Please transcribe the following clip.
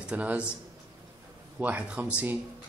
تناز 1/5.